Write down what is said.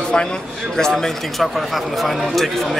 Final. That's the main thing. Try to qualify from the final and take it from there.